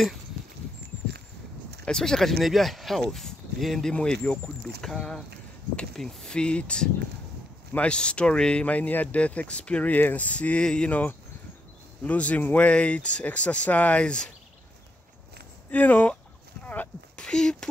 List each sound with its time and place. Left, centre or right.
1.9 s speech: centre
3.9 s speech: centre
15.7 s speech: left
16.6 s walk: left
17.2 s a sound: centre